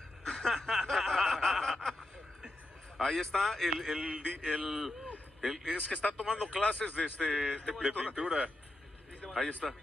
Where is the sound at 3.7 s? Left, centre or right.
Right.